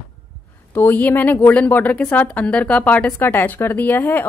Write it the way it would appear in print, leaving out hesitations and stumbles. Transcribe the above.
तो ये मैंने गोल्डन बॉर्डर के साथ अंदर का पार्ट इसका अटैच कर दिया है।